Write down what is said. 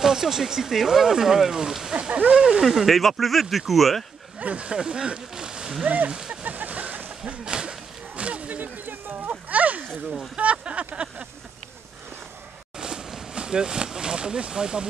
Attention, je suis excité. Et il va plus vite du coup, hein. Jean-Philippe, il est mort. Attendez, je travaille pas beaucoup.